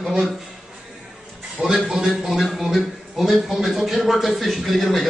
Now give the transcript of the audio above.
Pull him in. Pull him in, pull him in, pull him in, pull him in, pull him in, pull him in. It's okay to work that fish. He's going to get away.